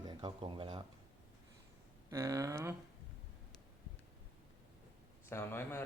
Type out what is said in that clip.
เดินเข้ากรงไปแล้ว อ้าว สาวน้อยมา